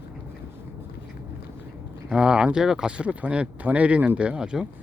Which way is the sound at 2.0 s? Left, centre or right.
Centre.